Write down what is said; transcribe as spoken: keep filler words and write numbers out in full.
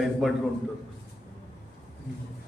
ಇದು ಮಾಡಿರುವಂಥದ್ದು.